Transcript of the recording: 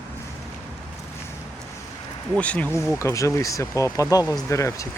Осінь глибока, вже листя поопадало з дерев.